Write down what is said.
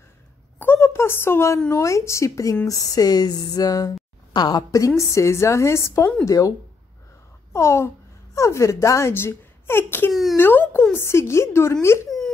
Como passou a noite, princesa? A princesa respondeu: Oh, a verdade é que não consegui dormir.